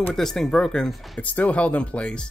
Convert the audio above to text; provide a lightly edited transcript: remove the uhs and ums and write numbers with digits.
With this thing broken, it's still held in place.